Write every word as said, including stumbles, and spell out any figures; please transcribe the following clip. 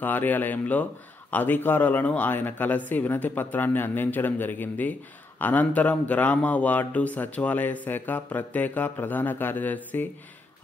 కార్యాలయంలో అధికారులను ఆయన కలిసి వినతి పత్రాన్ని అందించడం జరిగింది. అనంతరం గ్రామ వార్డు సచివాలయ శాఖ ప్రత్యేక ప్రధాన కార్యదర్శి.